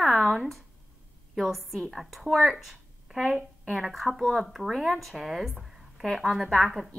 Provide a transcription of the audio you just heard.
You'll see a torch, okay, and a couple of branches, okay, on the back of